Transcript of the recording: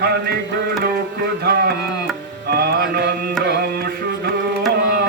গোলক ধাম, আনন্দম শুধু।